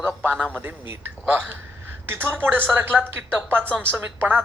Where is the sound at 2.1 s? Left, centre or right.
Right.